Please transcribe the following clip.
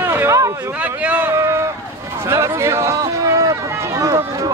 지나갈게요. 지나갈게요.